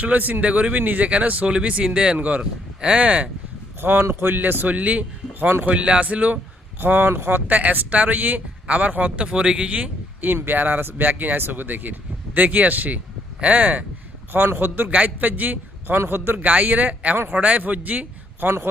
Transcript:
আসলে চিন্তা গরিবি, নিজে কেনে চলিবি চিন্তা এন গর। হ্যাঁ, হন হইল্যা চইল্যি, হন হইল্যা আছিল, হন হঁত্তে স্টার অইয়্যে, আবার হঁত্তে ফরি গেইয়্যে, ইন বেয়াগ্গিন আঁই চোগে দেখির, দেখি আইস্যি। হ্যাঁ, হন হদ্দুর গাইত ফাইজ্যি, হন হদ্দুর গাইয়েরে এহন হডে ফইজ্যি, হন।